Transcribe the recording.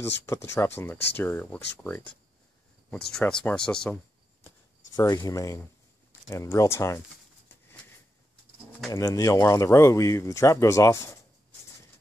Just put the traps on the exterior. It works great. With the TrapSmart system, it's very humane and real time. And then, you know, we're on the road, the trap goes off.